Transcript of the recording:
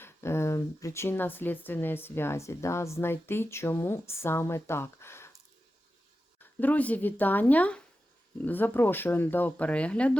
Причинно-следственные связи, да, знайти, чому саме так. Друзі, вітання! Запрошую до перегляду.